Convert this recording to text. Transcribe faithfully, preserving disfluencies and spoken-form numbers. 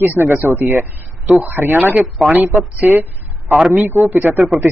किस नगर से होती है? तो हरियाणा के पानीपत से आर्मी को पचहत्तर प्रतिशत।